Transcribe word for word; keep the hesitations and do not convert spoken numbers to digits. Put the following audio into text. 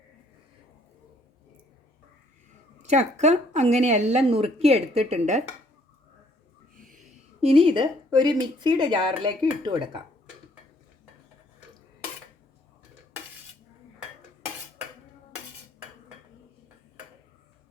ചക്ക അങ്ങനെയെല്ലാം നുറുക്കിയെടുത്തിട്ടുണ്ട്. ഇനി ഇത് ഒരു മിക്സിയുടെ ജാറിലേക്ക് ഇട്ട് കൊടുക്കാം.